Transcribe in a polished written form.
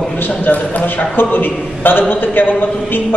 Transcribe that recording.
Population যাদেরকে আমরা স্বাক্ষর বলি, তাদের মধ্যে কেবলমাত্র 3।